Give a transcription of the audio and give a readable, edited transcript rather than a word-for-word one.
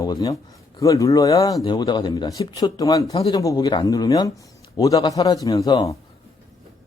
나오거든요. 그걸 눌러야 내 오다가 됩니다. 10초 동안 상세 정보 보기를 안 누르면 오다가 사라지면서.